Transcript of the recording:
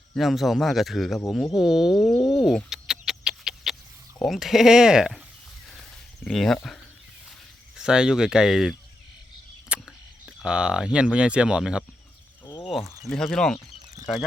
ยามเช้ามากก็ถือครับผม โอ้โห ของแท้ นี่ฮะ ใส่อยู่ไกลๆ เฮียนพ่อใหญ่เสียหมอบนี่ครับ โอ้ นี่ครับพี่น้อง